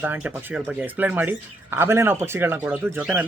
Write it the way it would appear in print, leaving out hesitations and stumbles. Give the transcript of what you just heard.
ಗಂಟೆ ಪಕ್ಷಿಗಳ ಬಗ್ಗೆ ಎಕ್ಸ್ಪ್ಲೈನ್ ಮಾಡಿ ಆಮೇಲೆ ನಾವು ಪಕ್ಷಿಗಳನ್ನ ಕೊಡೋದು. ಜೊತೆಯಲ್ಲಿ.